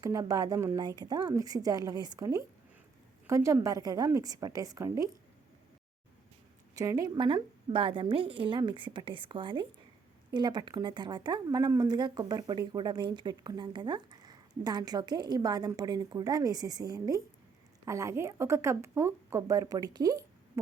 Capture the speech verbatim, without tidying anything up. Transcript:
బాదం ఉన్నాయి కదా, మిక్సీ జార్లో వేసుకొని కొంచెం బరకగా మిక్సీ పట్టేసుకోండి. చూడండి, మనం బాదంని ఇలా మిక్సీ పట్టేసుకోవాలి. ఇలా పట్టుకున్న తర్వాత మనం ముందుగా కొబ్బరి పొడి కూడా వేయించి పెట్టుకున్నాం కదా, దాంట్లోకి ఈ బాదం పొడిని కూడా వేసేసేయండి. అలాగే ఒక కప్పు కొబ్బరి పొడికి.